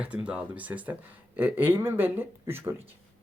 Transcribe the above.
Dikkatim dağıldı bir sesten. Eğimin belli 3 bölü 2.